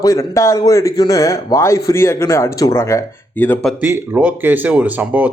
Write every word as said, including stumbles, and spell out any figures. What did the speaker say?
போய் ரெண்டாயிரம் கோடி அடிக்கும்னு வாய் ஃப்ரீயாக்குன்னு அடிச்சு விட்றாங்க. இதை பற்றி லோகேஷே ஒரு சம்பவம்.